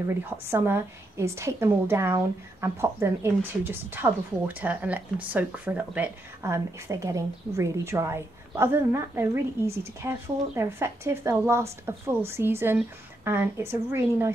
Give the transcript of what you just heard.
A really hot summer is take them all down and pop them into just a tub of water and let them soak for a little bit if they're getting really dry. But other than that, they're really easy to care for, they're effective, they'll last a full season, and it's a really nice